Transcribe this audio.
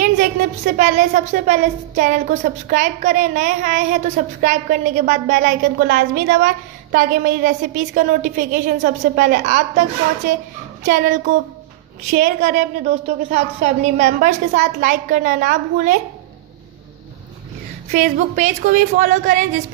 देखने से पहले सबसे पहले चैनल को सब्सक्राइब करें। नए आए हैं तो सब्सक्राइब करने के बाद बेल आइकन को लाजमी दबाएं ताकि मेरी रेसिपीज़ का नोटिफिकेशन सबसे पहले आप तक पहुंचे। चैनल को शेयर करें अपने दोस्तों के साथ, फैमिली मेम्बर्स के साथ, लाइक करना ना भूलें। फेसबुक पेज को भी फॉलो करें जिस।